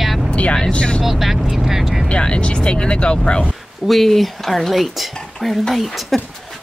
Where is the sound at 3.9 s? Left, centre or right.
Centre.